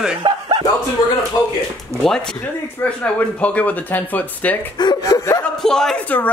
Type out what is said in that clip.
Elton, we're going to poke it. What? You know the expression, I wouldn't poke it with a 10-foot stick? That applies to